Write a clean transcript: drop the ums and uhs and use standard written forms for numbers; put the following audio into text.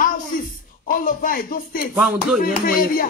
Houses all over Edo State. Wa undo different area.